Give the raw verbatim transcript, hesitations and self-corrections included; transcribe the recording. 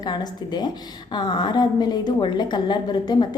ಕಾಣಿಸ್ತಿದೆ. ಆರಾದ್ಮೇಲೆ ಇದು ಒಳ್ಳೆ ಕಲರ್ ಬರುತ್ತೆ ಮತ್ತು.